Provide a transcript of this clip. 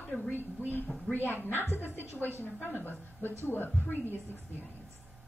We react not to the situation in front of us, but to a previous experience.